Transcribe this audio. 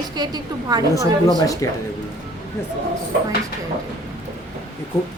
Carat একটু ভারী হয় এগুলো সবগুলো 22 ক্যারেটের এগুলো, ঠিক আছে? 22 ক্যারেটের। খুব।